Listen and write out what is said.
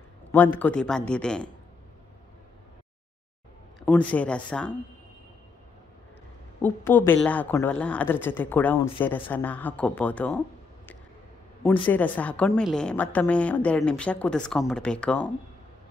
ಒಂದು ಕುದಿ ಬಂದಿದೆ. ಹುಣಸೆ ರಸ, ಉಪ್ಪು ಬೆಲ್ಲ ಹಾಕ್ಕೊಂಡ್ವಲ್ಲ, ಅದ್ರ ಜೊತೆ ಕೂಡ ಹುಣಸೆ ರಸನ ಹಾಕ್ಕೋಬೋದು. ಹುಣಸೆ ರಸ ಹಾಕೊಂಡ್ಮೇಲೆ ಮತ್ತೊಮ್ಮೆ ಒಂದೆರಡು ನಿಮಿಷ ಕುದಿಸ್ಕೊಂಬಿಡ್ಬೇಕು.